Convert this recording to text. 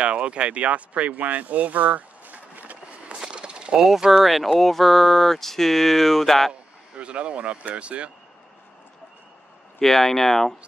Okay, the osprey went over, over and over to that. Oh, there was another one up there, see? Yeah, I know.